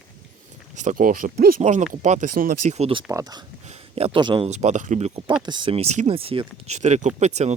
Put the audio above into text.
З такого, що плюс можна купатись, ну, на всіх водоспадах. Я теж на водоспадах люблю купатись, самі Східниці є такі чотири копиця, ну.